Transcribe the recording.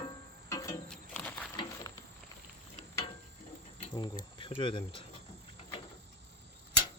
이런 거 펴줘야 됩니다.